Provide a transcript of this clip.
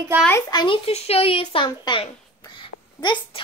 Guys, I need to show you something. This